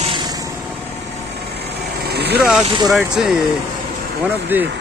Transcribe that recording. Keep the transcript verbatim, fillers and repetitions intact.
हिजो र आजको राइड चाहिँ one of the.